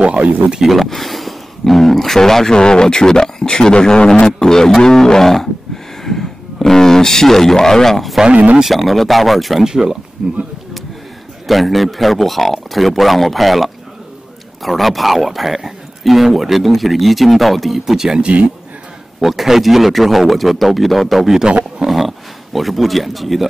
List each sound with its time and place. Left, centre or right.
0.0 s speech: right
0.7 s speech: centre
6.0 s a sound: centre
8.3 s speech: right
8.6 s speech: centre
9.7 s speech: centre
11.4 s speech: centre
19.2 s speech: centre